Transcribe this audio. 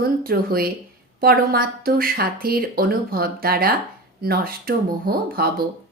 স্বতন্ত্র হয়ে পরমাত্ম সাথীর অনুভব দ্বারা নষ্ট মোহ ভব।